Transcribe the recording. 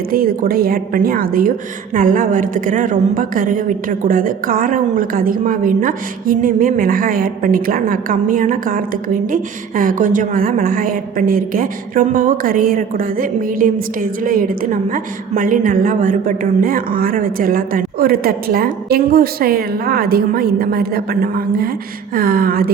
இது கூட ஆட் பண்ணி அதையும் நல்லா வறுத்துக்கிறேன். ரொம்ப கருக விட்டுறக்கூடாது. காரம் உங்களுக்கு அதிகமாக வேணும்னா இன்னுமே மிளகாய் ஆட் பண்ணிக்கலாம். நான் கம்மியான காரத்துக்கு வேண்டி கொஞ்சமாக தான் மிளகாய் ஆட் பண்ணியிருக்கேன். ரொம்பவும் கருகிடக்கூடாது. மீடியம் ஸ்டேஜில் எடுத்து நம்ம மல்லி நல்லா வறுபட்டோன்னே ஆற வச்சிடலாம். தனி ஒரு தட்டில். எங்கள் ஊர் ஸ்டைலெல்லாம் அதிகமாக இந்த மாதிரி தான் பண்ணுவாங்க.